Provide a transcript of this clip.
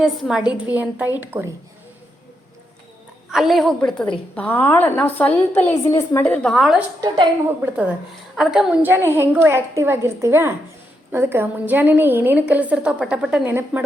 ಮಾಡಿದ್ವಿ ಅಂತ ಇಟ್ಕೊರಿ, ಅಲ್ಲೇ ಹೋಗ್ಬಿಡ್ತದ್ರಿ ಭಾಳ. ನಾವು ಸ್ವಲ್ಪ ಲೇಜಿನೆಸ್ ಮಾಡಿದ್ರೆ ಭಾಳಷ್ಟು ಟೈಮ್ ಹೋಗ್ಬಿಡ್ತದೆ. ಅದಕ್ಕೆ ಮುಂಜಾನೆ ಹೆಂಗೋ ಆ್ಯಕ್ಟಿವ್ ಆಗಿರ್ತೀವ, ಅದಕ್ಕೆ ಮುಂಜಾನೆನೇ ಏನೇನು ಕೆಲಸ ಇರ್ತಾವೆ ಪಟ ಪಟ ನೆನಪು.